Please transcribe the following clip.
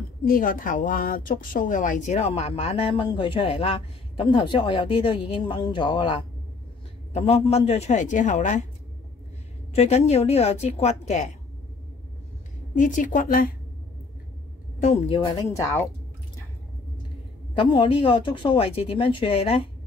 呢個頭啊，觸鬚嘅位置咧，我慢慢咧掹佢出嚟啦。咁頭先我有啲都已經掹咗噶啦，咁咯，掹咗出嚟之後咧，最緊要呢個有支骨嘅，呢支骨咧都唔要嘅，拎走。咁我呢個觸鬚位置點樣處理咧？